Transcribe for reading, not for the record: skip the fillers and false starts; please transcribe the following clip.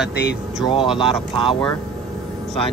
They draw a lot of power, so I